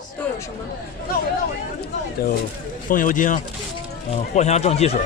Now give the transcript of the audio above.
都有什么？有风油精，藿香正气水。